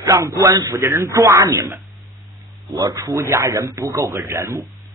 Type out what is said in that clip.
让官府的人抓你们。我出家人不够个人物。